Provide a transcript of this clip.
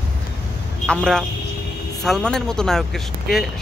আমরা সালমানের মতো নায়ককে।